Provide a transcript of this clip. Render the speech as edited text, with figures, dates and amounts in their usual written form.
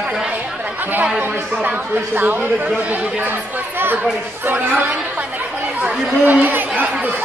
Kai, myself, and Teresa will be the judges again. Everybody spread out. If you move after the